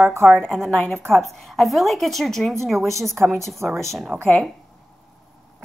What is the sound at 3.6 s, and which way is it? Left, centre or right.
Speech, right.